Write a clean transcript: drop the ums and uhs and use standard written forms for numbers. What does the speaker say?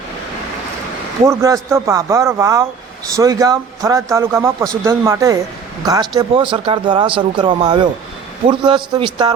પૂરગ્રસ્ત ભાભર, વાવ, સુઈગામ, થરાદ તાલુકામાં પશુધન માટે ઘાસ ડેપો સરકાર દ્વારા શરૂ કરવામાં આવ્યો. પૂરગ્રસ્ત વિસ્તાર.